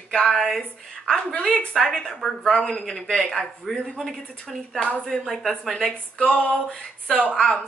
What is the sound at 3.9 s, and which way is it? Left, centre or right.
A woman's voice, centre.